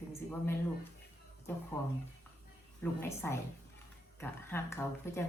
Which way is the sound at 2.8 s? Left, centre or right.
Centre.